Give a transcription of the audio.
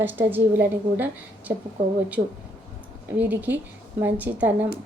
కష్టజీవులని కూడా చెప్పుకోవచ్చు. వీరికి మంచితనం.